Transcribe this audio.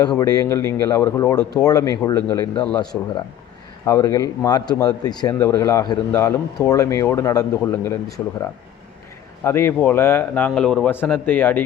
விடயங்கள் நீங்கள் அவர்களோடு தோழமை கொள்ளுங்கள் என்று அல்லாஹ் சொல்கிறான். அவர்கள் மாற்று மதத்தைச் சேர்ந்தவர்களாக இருந்தாலும் தோழமையோடு நடந்து கொள்ளுங்கள் என்று சொல்கிறான். அதே போல் நாங்கள் ஒரு வசனத்தை.